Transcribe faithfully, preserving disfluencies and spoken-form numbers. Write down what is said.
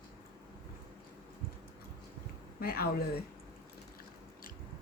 ไม่เอาเลย